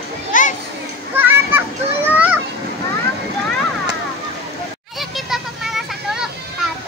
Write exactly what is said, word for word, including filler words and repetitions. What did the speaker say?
Ke atas dulu. Enggak. Ayo kita pemanasan dulu. Satu.